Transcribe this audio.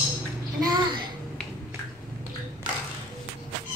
Enak.